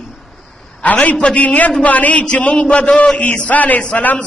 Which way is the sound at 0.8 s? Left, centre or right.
Left.